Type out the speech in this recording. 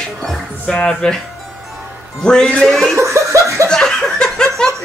Bad. Really?